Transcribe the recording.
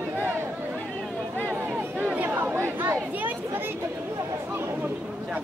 Девочки, подождите.